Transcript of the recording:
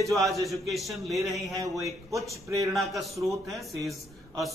जो आज एजुकेशन ले रही हैं वो एक उच्च प्रेरणा का स्रोत है। She is a